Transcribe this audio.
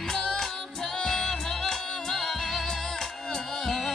Longer.